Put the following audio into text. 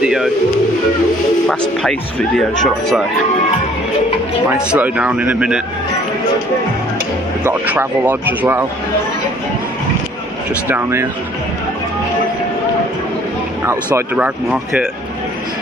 Video, fast-paced video, should I say. Might slow down in a minute. We've got a Travelodge as well, just down here, outside the rag market.